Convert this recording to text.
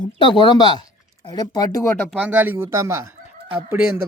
முட்டை குழம்பா அப்படியே பட்டுக்கோட்டை பங்காளிக்கு ஊற்றாம அப்படியே இந்த.